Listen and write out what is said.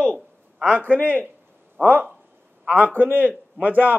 આંખને, હા, આંખને મજા.